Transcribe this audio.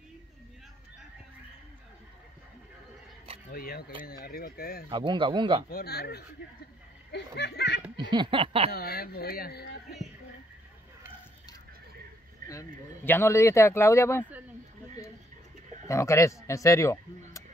Oye, que viene arriba, ¿qué es? A bunga, bunga. No, es boya. ¿Ya no le diste a Claudia, pues? ¿Ya no querés? ¿En serio?